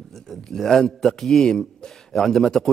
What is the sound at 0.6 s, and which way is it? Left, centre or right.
A man's voice, centre.